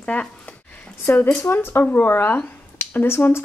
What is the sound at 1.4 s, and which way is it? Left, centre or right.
Speech, left.